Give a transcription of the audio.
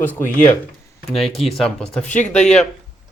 Є, на які сам поставщик дає.